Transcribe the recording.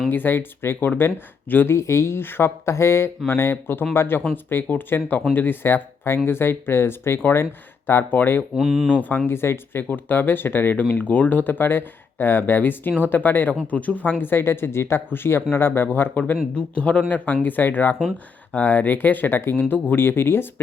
Fungicide spray করবেন। যদি এই সপ্তাহে মানে প্রথমবার যখন স্প্রে করছেন তখন যদি sap fungicide spray করেন, তারপরে অন্য ফাঙ্গিসাইড স্প্রে করতে হবে, সেটা রিডোমিল গোল্ড হতে পারে, ব্যাভিস্টিন হতে পারে, এরকম প্রচুর ফাঙ্গিসাইড আছে, যেটা খুশি আপনারা ব্যবহার করবেন। দু ধরনের ফাঙ্গিসাইড রাখুন, রেখে সেটাকে কিন্তু ঘুরিয়ে ফিরিয়ে স্প্রে।